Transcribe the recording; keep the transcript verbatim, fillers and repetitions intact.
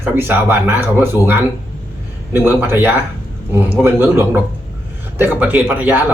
กับอีสาวบ้านนาเขามาสู่งาน ในเมืองพัทยาอืมว่าเป็นเมืองหลวงดอก แต่กับประเทศพัทยาล่ะ.